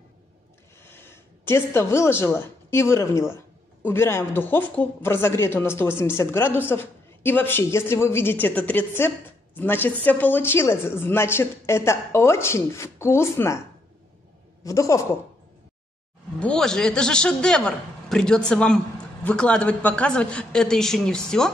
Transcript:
Тесто выложила и выровняла. Убираем в духовку, в разогретую на 180 градусов. И вообще, если вы видите этот рецепт, значит, все получилось. Значит, это очень вкусно. В духовку. Боже, это же шедевр! Придется вам выкладывать, показывать. Это еще не все.